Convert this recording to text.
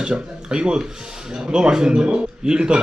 진짜. 아, 이거 너무 맛있는데? 일 더.